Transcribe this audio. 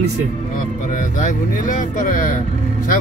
নিছে। করে যাইব নিলে করে।